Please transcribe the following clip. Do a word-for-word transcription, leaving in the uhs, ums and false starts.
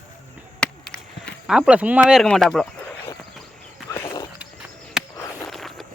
மாப்பிள்ள சும்மாவே இருக்க மாட்டாப்புல.